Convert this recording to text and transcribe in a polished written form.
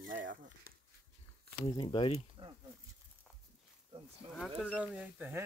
What do you think, Beatty? I thought it only ate the head.